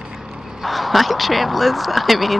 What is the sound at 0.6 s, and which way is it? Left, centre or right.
Speech, centre.